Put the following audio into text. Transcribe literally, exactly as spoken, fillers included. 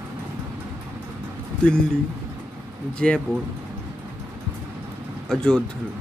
Delhi, Jaipur, Ayodhya.